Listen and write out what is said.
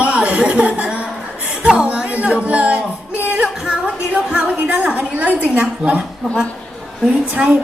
บ้าเหรอไม่เคยนะ โถไม่หลุดเลย มีลูกค้าเมื่อกี้ด้านหลังอันนี้เรื่องจริงนะ เหรอ บอกว่าเฮ้ยใช่